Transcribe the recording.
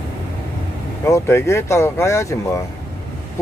요 대기했다가 가야지 뭐.